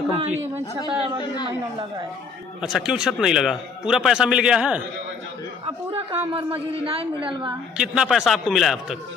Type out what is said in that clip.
Complete? नहीं, छत अगले महीना लगा है। अच्छा, क्यों छत नहीं लगा? पूरा पैसा मिल गया है? अब पूरा काम और मजदूरी नहीं मिलल बा। कितना पैसा आपको मिला है अब तक?